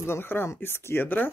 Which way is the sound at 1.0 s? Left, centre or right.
Left.